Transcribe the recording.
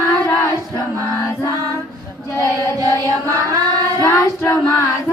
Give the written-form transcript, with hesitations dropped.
महाराष्ट्र माझा, जय जय महाराष्ट्र माझा.